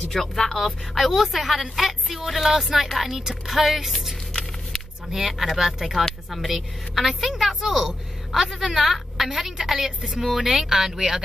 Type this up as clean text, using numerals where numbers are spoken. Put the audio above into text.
To drop that off. I also had an Etsy order last night that I need to post. This one here, and a birthday card for somebody. And I think that's all. Other than that, I'm heading to Elliot's this morning and we are